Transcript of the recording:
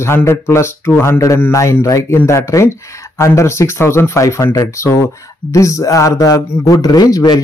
100 plus to 109, right, in that range, under 6,500. So these are the good range where